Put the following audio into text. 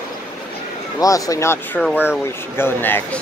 I'm honestly not sure where we should go next.